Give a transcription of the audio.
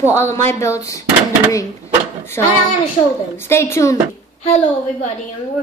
Put all of my belts in the ring. So I'm not gonna show them. Stay tuned. Hello everybody, and we're